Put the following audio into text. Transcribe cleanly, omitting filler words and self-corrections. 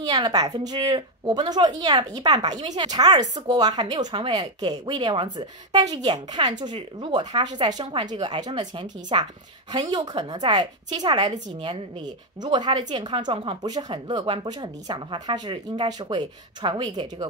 应验了我不能说应验了一半吧，因为现在查尔斯国王还没有传位给威廉王子，但是眼看就是如果他是在身患这个癌症的前提下，很有可能在接下来的几年里，如果他的健康状况不是很乐观，不是很理想的话，他是应该是会传位给这个。